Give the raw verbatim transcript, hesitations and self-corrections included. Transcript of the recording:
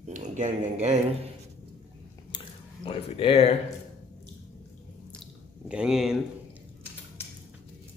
Gang, gang, gang. If you're there, gang in.